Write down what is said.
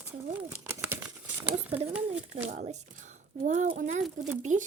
Цього. Господи, вона не відкривалась. Вау, у нас буде більше.